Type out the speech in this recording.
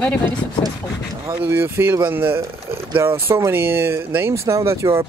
Very, very successful. How do you feel when there are so many names now that you are